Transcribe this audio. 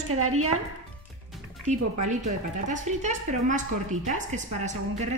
Quedarían tipo palito de patatas fritas, pero más cortitas, que es para según qué.